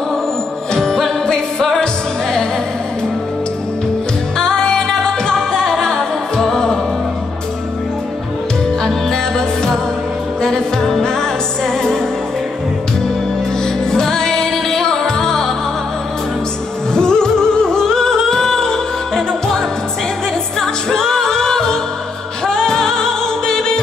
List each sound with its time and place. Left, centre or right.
0.7 s music: centre
4.7 s music: centre
10.4 s music: centre
13.8 s music: left
16.9 s music: left
20.6 s music: centre